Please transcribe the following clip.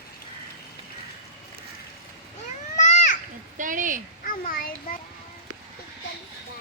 എത്താണ്?